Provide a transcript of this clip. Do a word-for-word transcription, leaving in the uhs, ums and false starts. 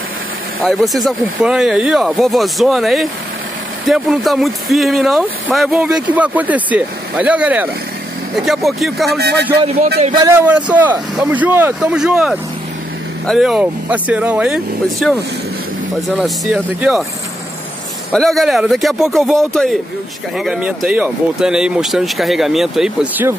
Aí vocês acompanham aí, ó, vovozona aí. O tempo não tá muito firme não, mas vamos ver o que vai acontecer. Valeu, galera. Daqui a pouquinho o Carlos Maggioli volta aí. Valeu, olha só. Tamo junto, tamo junto. Valeu, parceirão aí, positivo? Fazendo acerto aqui, ó. Valeu, galera. Daqui a pouco eu volto aí. Viu o descarregamento aí, ó. Voltando aí, mostrando o descarregamento aí, positivo.